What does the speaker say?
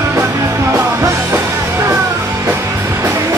(no speech)